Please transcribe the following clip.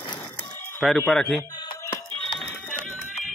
पैर ऊपर रखी।